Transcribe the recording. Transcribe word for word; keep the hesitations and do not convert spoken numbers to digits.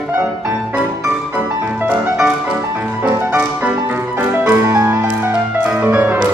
(no speech)